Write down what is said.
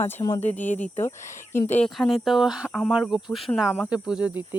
মাঝে মধ্যে দিয়ে দিত, কিন্তু এখানে তো আমার গোপুসোনা আমাকে পুজো দিতে।